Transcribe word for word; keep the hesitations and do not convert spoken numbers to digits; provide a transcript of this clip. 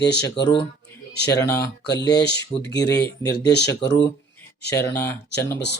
ನಿರ್ದೇಶಕರು ಶರಣ ಕಲ್ಲೇಶ್ ಹುದ್ಗಿರೆ, ನಿರ್ದೇಶಕರು ಶರಣ ಚನ್ನಬಸವ.